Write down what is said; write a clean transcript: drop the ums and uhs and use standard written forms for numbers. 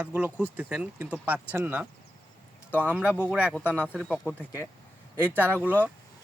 গাছগুলো খুঁজতেছেন কিন্তু পাচ্ছেন না। তো আমরা বগুড়া একতা নার্সারির পক্ষ থেকে এই চারাগুলো